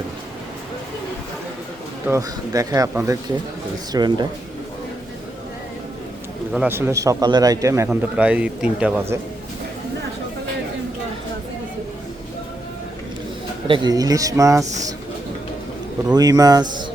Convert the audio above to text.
তো দেখায় আপনাদেরকে রেস্টুরেন্টে। এগুলো আসলে সকালের আইটেম, এখন তো প্রায় 3টা বাজে। এটা কি ইলিশ মাছ, রুই মাছ।